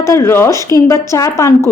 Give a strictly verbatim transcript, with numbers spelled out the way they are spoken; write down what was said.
পাতার রস কিংবা চা পান।